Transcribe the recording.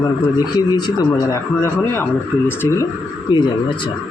করে দেখিয়ে দিয়েছি, তোমরা যারা এখনও দেখোনি, আমাদের প্লে লিস্টে গেলে পেয়ে যাবে। আচ্ছা।